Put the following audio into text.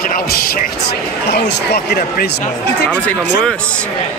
That was shit. That was fucking abysmal. That was even worse.